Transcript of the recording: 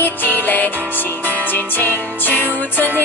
一个心情亲像春天。